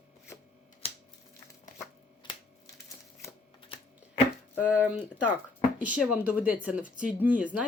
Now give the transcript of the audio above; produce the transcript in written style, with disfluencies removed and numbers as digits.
Так, і ще вам доведеться в ці дні, знаєте,